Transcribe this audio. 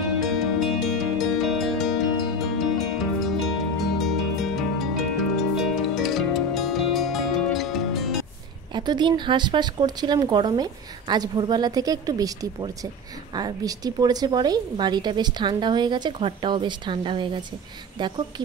এতদিন হাঁসফাঁস করছিলাম গরমে, আজ ভোরবেলা থেকে একটু বৃষ্টি পড়ছে। আর বৃষ্টি পড়েছে পরেই বাড়িটা বেশ ঠান্ডা হয়ে গেছে, ঘরটাও বেশ ঠান্ডা হয়ে গেছে। দেখো কি।